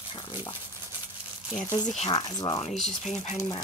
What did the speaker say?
Can't remember. Yeah, there's a cat as well, and he's just being a pain in my